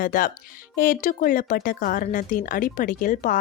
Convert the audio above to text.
ஏற்றுக்கொள்ளப்பட்ட காரணத்தின் அடிப்படையில்.